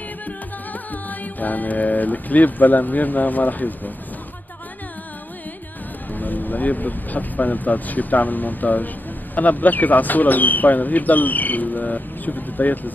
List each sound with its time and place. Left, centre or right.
1.0 s speech: left
6.1 s speech: left